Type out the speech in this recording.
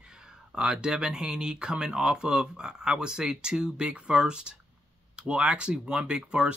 Devin Haney coming off of, I would say, two big first. Well, actually one big first.